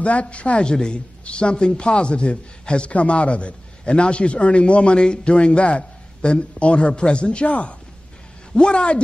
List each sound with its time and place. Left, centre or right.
0.0 s speech: left
0.7 s a woman's voice: left
2.9 s a man's voice: left
8.5 s a man's voice: left